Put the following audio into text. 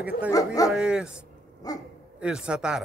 Que está ahí arriba es el Satara.